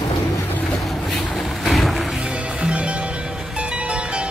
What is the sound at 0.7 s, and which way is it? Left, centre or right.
Music, centre.